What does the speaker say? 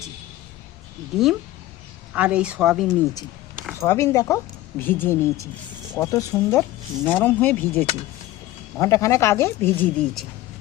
ডিম আর এই সয়াবিন নিয়েছি। সয়াবিন দেখো ভিজিয়ে নিয়েছি, কত সুন্দর নরম হয়ে ভিজেছে। ঘন্টাখানেক আগে ভিজিয়ে দিয়েছি।